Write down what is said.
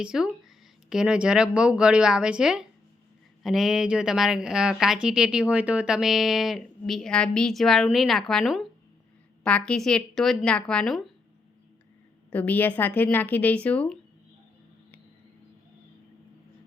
દઈશું કે એનો ઝડપ બહુ ગળ્યો આવે છે. અને જો તમારે કાચી ટેટી હોય તો તમે આ બીજવાળું નહીં નાખવાનું, પાકી છે તો જ નાખવાનું. તો બિયા સાથે જ નાખી દઈશું.